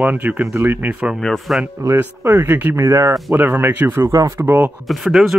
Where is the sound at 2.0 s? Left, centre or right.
Right.